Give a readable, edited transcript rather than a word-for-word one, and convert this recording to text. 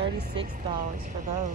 $36 for those.